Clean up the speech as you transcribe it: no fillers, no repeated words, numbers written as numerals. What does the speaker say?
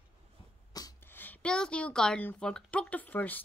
Bill's new garden fork broke the first.